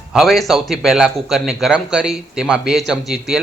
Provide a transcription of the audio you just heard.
હવે સૌથી પહેલાં કુકરને ગરમ કરી તેમાં 2 ચમચી તેલ.